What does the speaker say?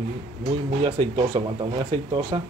Muy, muy aceitosa. Cuando está muy aceitosa,